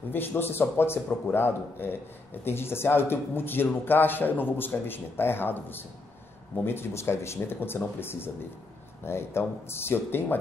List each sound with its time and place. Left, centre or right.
0.1 s speech: left